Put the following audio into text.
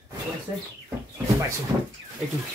আছে, পাইছোঁ এইটো।